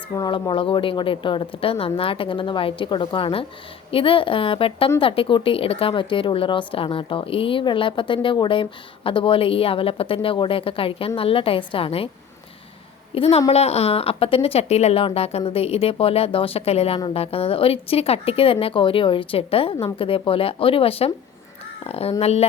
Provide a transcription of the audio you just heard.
സ്പൂണോളം മുളക് പൊടിയും കൂടി ഇട്ട് കൊടുത്തിട്ട് നന്നായിട്ട് ഇങ്ങനെ ഒന്ന് വഴറ്റി കൊടുക്കുകയാണ്. ഇത് പെട്ടെന്ന് തട്ടിക്കൂട്ടി എടുക്കാൻ പറ്റിയൊരു ഉള്ളി റോസ്റ്റാണ് കേട്ടോ. ഈ വെള്ളയപ്പത്തിന്റെ കൂടെയും അതുപോലെ ഈ അവലപ്പത്തിന്റെ കൂടെയൊക്കെ കഴിക്കാൻ നല്ല ടേസ്റ്റാണ്. ഇത് നമ്മൾ അപ്പത്തിന്റെ ചട്ടിയിലല്ല ഉണ്ടാക്കുന്നത്, ഇതേപോലെ ദോശക്കല്ലിലാണ് ഉണ്ടാക്കുന്നത്. ഒരു ഇച്ചിരി കട്ടിക്ക് തന്നെ കോരി ഒഴിച്ചിട്ട് നമുക്കിതേപോലെ ഒരു വശം നല്ല